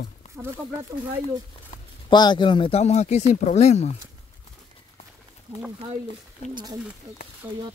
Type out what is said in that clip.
A ver, comprate un Hilux. Para que los metamos aquí sin problema. Un Hilux Toyota.